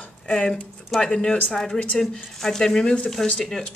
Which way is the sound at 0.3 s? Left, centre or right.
Centre.